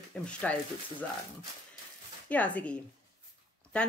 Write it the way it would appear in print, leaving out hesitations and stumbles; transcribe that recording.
Im Stall sozusagen. Ja, Siggi. Dann